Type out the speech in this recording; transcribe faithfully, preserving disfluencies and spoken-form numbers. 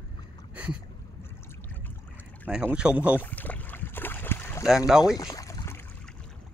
Này không sung không? Đang đói.